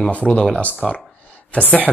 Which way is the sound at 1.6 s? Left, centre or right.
Left.